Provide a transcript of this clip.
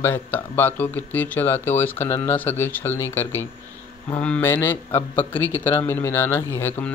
बातों के तीर चलाते हुए इसका नन्हा सा दिल छलनी कर गईं। मैंने अब बकरी की तरह मिनमिनाना ही है। तुमने।